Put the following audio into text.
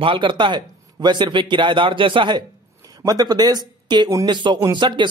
करता है, वह सिर्फ एक किराएदार जैसा है। मध्य प्रदेश के 1959 के।